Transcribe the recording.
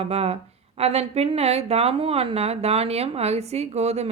அதன் பின்னர் தாமு அண்ணா தானியம், அரிசி, கோதுமை.